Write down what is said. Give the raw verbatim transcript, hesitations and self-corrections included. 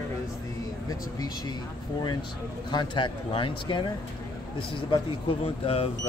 Is the Mitsubishi four inch contact line scanner. This is about the equivalent of